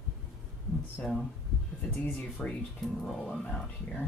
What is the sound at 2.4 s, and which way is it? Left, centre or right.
Speech, centre.